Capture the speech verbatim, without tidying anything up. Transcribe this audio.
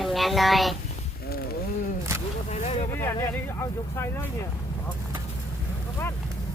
งานหน่อย เอายกใส่เลยเนี่ย